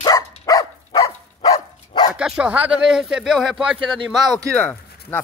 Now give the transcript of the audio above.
A cachorrada veio receber o repórter animal aqui na